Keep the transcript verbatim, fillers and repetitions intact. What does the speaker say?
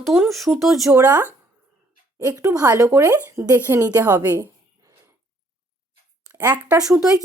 নতুন সুতো জোড়া একটু ভালো করে দেখে নিতে হবে। একটা সুতোই।